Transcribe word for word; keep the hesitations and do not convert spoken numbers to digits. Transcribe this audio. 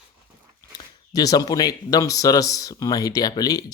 જે સંપૂર્ણ એકદમ સરસ માહિતી આપેલી.